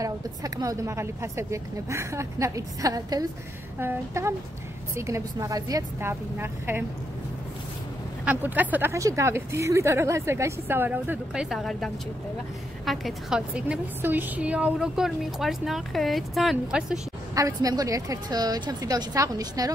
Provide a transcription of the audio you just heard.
სავარაუდოდ საკმაოდ მაღალი ფასები ექნება აქ ნაყიდ საათებს და წიგნების მაღაზიაც დავინახე. ამ კურტკას ცოტა ხანში გავიხდი, იმიტომ რომ ლას-ვეგასში სავარაუდოდ უკვე ეს აღარ დამჭირდება. აქეთ ხო წიგნები, სუში, აუ როგორ მიყვარს ნახეთ, ძალიან მიყვარს სუში. არ ვიცი, მე მგონი ერთ-ერთ ჩემს ვიდეოშიც აღვნიშნე, რომ.